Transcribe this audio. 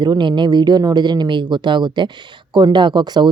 ನಿನ್ನೆ ವಿಡಿಯೋ ನೋಡಿದರೆ ನಿಮಗೆ ಗೊತ್ತಾಗುತ್ತೆ, ಕೊಂಡ ಹಾಕೋಕೆ.